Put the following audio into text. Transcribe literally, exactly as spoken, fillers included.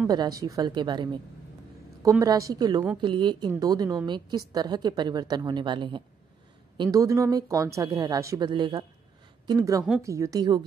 कुंभ राशि फल के बारे में। कुंभ राशि के लोगों के लिए इन दो दिनों में किस तरह के परिवर्तन होने वाले हैं, इन दो दिनों में कौन सा ग्रह राशि बदलेगा, किन ग्रहों की युति होगी।